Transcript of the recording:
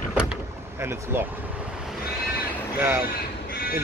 And it's locked. Now, in